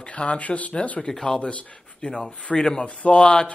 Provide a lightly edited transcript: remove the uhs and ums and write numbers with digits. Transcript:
Consciousness. We could call this, freedom of thought.